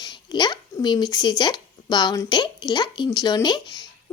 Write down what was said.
ఇలా మీ mixie jar బాగుంటే ఇలా ఇంట్లోనే.